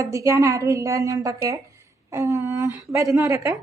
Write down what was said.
ശ്രദ്ധിക്കാൻ ആരും ഇല്ലാഞ്ഞുകൊണ്ടൊക്കെ വരുന്നവരൊക്കെ.